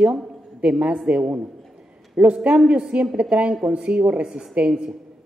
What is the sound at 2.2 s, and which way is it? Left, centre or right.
Speech, right.